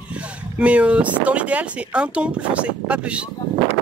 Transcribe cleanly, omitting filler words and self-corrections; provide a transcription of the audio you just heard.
Mais dans l'idéal, c'est un ton plus foncé, pas plus.